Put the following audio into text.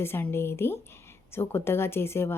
అండి ఇది. సో కొత్తగా చేసే.